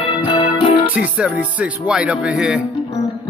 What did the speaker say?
T76 White up in here.